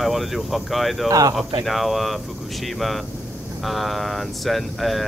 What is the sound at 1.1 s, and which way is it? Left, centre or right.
Speech, right.